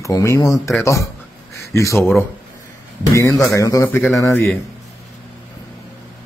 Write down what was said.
Comimos entre todos y sobró. Viniendo acá, yo no tengo que explicarle a nadie.